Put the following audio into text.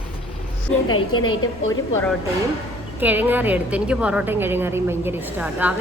ഞാൻ കഴിക്കാനായിട്ട് ഒരു പൊറോട്ടയും കിഴങ്ങാറി എടുത്തു. എനിക്ക് പൊറോട്ടയും കിഴങ്ങാറിയും ഭയങ്കര ഇഷ്ടമാണ്.